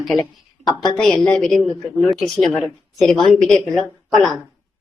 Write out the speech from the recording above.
மக்களே. அப்பதான் எல்லா வீடியோ உங்களுக்கு நோட்டிஃபிகேஷன் வரும். சரி வாங்க வீடியோக்குள்ள போலாம்.